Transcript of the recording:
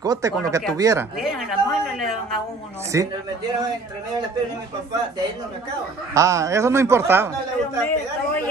Con lo que tuviera. En la mano le daban a uno. Sí. Nos metieron entre medio de las piernas de mi papá, de ahí nos sacaba. Ah, eso no importaba. No le gustaba pegar.